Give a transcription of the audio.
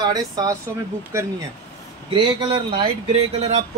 750 में बुक करनी है। Grey colour, light grey colour आपको।